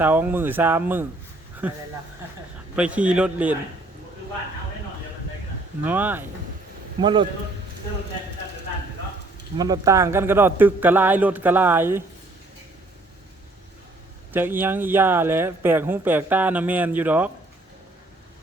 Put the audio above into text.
2 มื้อ 3 มื้อ ไปขี่รถเล่น น้อย มันรถต่างกันกะด้อ ตึกกะหลาย รถกะหลาย จักอีหยังอีหยาแหละ แปลกหูแปลกตาน่ะแม่นอยู่ดอก